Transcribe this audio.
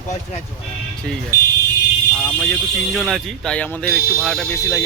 ঠিক আছে। আর আমরা যেহেতু তিনজন আছি তাই আমাদের একটু ভাড়াটা বেশি লাগে।